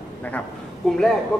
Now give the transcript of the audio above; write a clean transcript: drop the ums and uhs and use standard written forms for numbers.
นะครับ กลุ่มแรกก็